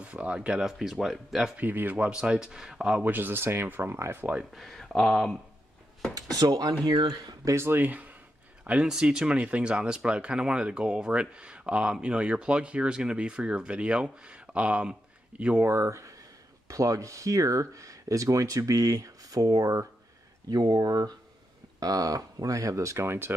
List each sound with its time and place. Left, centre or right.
0.0 s speech: centre
1.6 s speech: right
2.0 s speech: centre
3.0 s speech: right
4.6 s speech: centre
6.3 s speech: right
7.4 s speech: right
7.8 s speech: right
8.6 s speech: centre
15.7 s speech: right
20.4 s speech: right